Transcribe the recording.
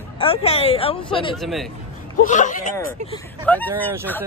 Okay, I'm gonna put it to me. What? Send it to her. Send it to her. She'll send